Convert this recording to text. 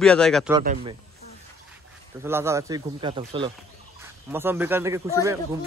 भी आ जाएगा थोड़ा टाइम में। तो चलो आ जाओ, ऐसे ही घूम के आता हूँ। चलो मौसम बिगड़ने की खुशी में घूम।